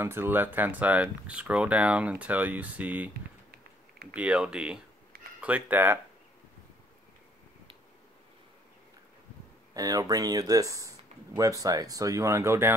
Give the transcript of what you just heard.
To the left hand side, scroll down until you see BLD. Click that and it'll bring you this website. So you want to go down.